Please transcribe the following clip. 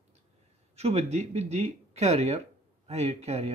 شو بدي؟ بدي carrier، هي ال carrier.